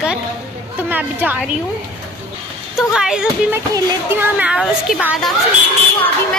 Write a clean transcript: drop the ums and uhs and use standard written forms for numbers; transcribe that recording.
तो मैं अभी जा रही हूँ। तो गाइस अभी मैं खेल लेती हूँ, मैं और उसके बाद आपसे मिलती हूँ। अभी मैं।